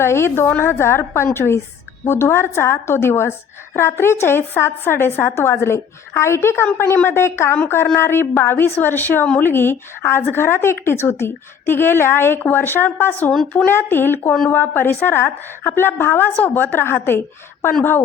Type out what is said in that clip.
जुलै 2025, बुधवारचा तो दिवस. रात्रीचे 7, 7:30 वाजले. IT कंपनीमध्ये काम करणारी 22 वर्षीय मुलगी आज घरात एकटीच होती. ती गेल्या एक वर्षांपासून पुण्यातील कोंढवा परिसरात आपल्या भावासोबत राहते. पण भाऊ.